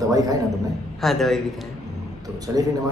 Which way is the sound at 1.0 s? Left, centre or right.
Centre.